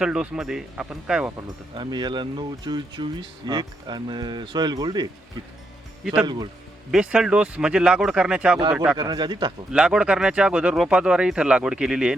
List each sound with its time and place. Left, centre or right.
0.0 s speech: centre
1.7 s speech: centre
6.2 s speech: centre
6.9 s speech: centre
9.0 s speech: centre
9.7 s speech: centre